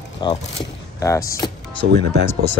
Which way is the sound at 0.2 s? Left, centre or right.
Centre.